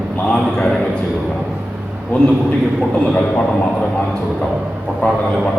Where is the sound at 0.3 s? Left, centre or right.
Centre.